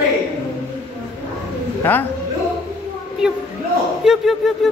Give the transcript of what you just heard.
Huh? Pew. Pew, pew, pew, pew.